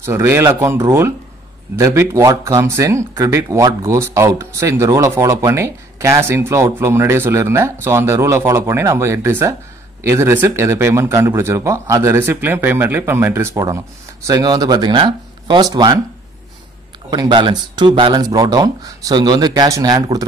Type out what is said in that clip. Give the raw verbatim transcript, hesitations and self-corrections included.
So real account rule, debit what comes in, credit what goes out. So இந்த ரூலை follow பண்ணி cash inflow outflow முன்னாடியே சொல்லியிருந்தேன். So அந்த ரூலை ஃபாலோ பண்ணி நம்ம என்ட்ரிஸை எது ரெசிப்ட் எது பேமெண்ட் கண்டுபிடிச்சிருப்போம். அந்த ரெசிப்ட்லையும் பேமெண்ட்லையும் இப்போ நம்ம என்ட்ரிஸ் போடணும். ஸோ இங்கே வந்து பார்த்தீங்கன்னா first one opening balance to balance brought down. So இங்கே வந்து cash in hand.